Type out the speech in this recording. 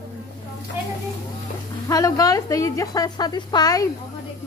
Hello guys, are you just satisfied?